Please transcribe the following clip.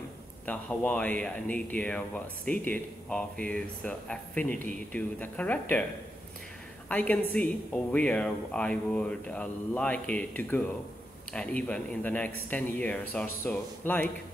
The Hawaii native stated of his affinity to the character. I can see where I would like it to go, and even in the next 10 years or so, like.